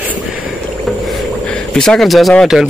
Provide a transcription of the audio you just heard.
Bisa kerjasama dengan.